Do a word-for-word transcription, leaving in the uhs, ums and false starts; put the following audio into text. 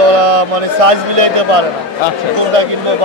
ওরা মানে সাইজ মিলাইতে পারে না, আচ্ছা। কোনটা কিনবো।